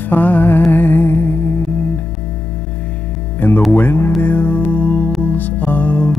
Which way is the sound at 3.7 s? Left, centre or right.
Left.